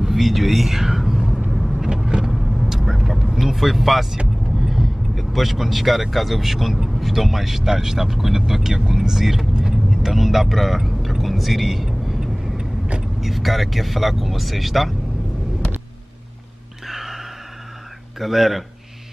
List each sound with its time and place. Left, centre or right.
0.0 s speech: centre
1.5 s vehicle: centre
3.3 s speech: centre
9.6 s vehicle: right
10.0 s speech: centre
11.0 s vehicle: centre
12.5 s vehicle: right
13.2 s speech: centre
16.8 s a sound: centre
18.2 s speech: centre